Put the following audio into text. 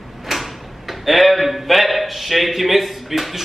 Evet, shake'imiz bitti.